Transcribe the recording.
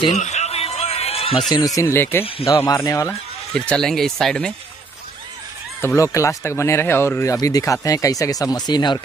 Machine उशीन लेके दवा मारने वाला, फिर चलेंगे इस साइड में। तो ब्लॉग क्लास तक बने रहे और अभी दिखाते हैं कैसा कैसा मशीन है और।